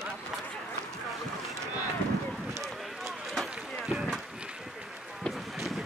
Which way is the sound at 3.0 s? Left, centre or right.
Centre.